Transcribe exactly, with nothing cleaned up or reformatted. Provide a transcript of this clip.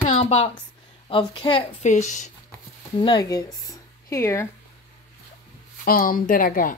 Pound box of catfish nuggets here um, that I got.